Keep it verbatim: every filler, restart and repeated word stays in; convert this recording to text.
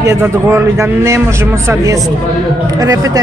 Jedva dogovorili da ne možemo sad jest repete.